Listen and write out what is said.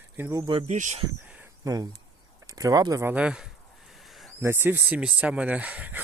Він був би більш, ну, привабливий, але на ці всі місця в мене.